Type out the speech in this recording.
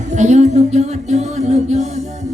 อ่ะยอดลูกยอดยอดลูกยอด